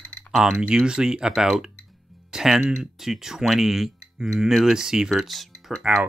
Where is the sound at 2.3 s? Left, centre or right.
Centre.